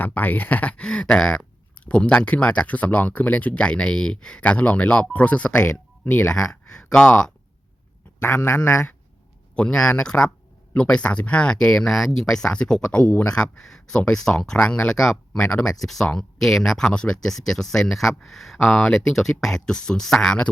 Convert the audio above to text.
ซ้ำไป แต่ผมดันขึ้นมาจากชุดสำรองขึ้นมาเล่นชุดใหญ่ในการทดลองในรอบ closing stage นี่แหละฮะ ก็ตามนั้นนะ ผลงานนะครับ ลงไป 35 เกมนะ ยิงไป 36 ประตูนะครับ ส่งไป 2 ครั้งนะ แล้วก็ Man of the Match 12 เกมนะผ่านมาสำเร็จ 77%นะครับเรตติ้งจบที่ 8.03 นะถือ